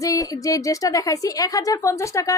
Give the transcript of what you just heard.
যে ড্রেসটা দেখাইছি 1050 টাকা।